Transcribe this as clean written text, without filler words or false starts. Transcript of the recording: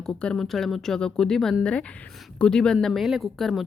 Cooker ಮುಚ್ಚಳ ಮುಚ್ಚುವಾಗ ಕುದಿ ಬಂದರೆ, ಕುದಿ ಬಂದ ಮೇಲೆ ಕುಕ್ಕರ್.